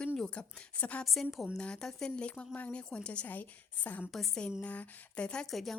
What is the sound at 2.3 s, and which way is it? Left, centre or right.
A woman's voice, left.